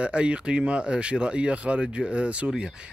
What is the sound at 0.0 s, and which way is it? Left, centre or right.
Speech, right.